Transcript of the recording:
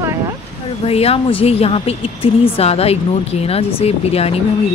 और भैया मुझे यहाँ पे इतनी ज़्यादा इग्नोर किए ना, जैसे बिरयानी में हम।